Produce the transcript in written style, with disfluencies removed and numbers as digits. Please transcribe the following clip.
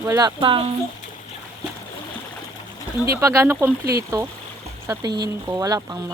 Wala pang, hindi pa gano'ng kompleto sa tingin ko. Wala pang.